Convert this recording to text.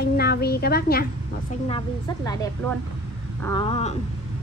Xanh navy các bác nha, màu xanh navy rất là đẹp luôn. Đó.